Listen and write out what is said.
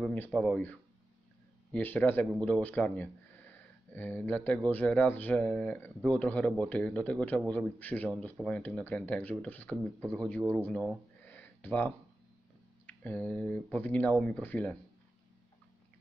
Bym nie spawał ich. Jeszcze raz, jakbym budował szklarnię. Dlatego, że raz, że było trochę roboty, do tego trzeba było zrobić przyrząd do spawania tych nakrętek, żeby to wszystko mi powychodziło równo. Dwa, powyginało mi profile.